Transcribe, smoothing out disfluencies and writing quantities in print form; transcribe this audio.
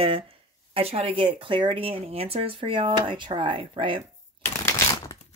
I try to get clarity and answers for y'all. I try, right?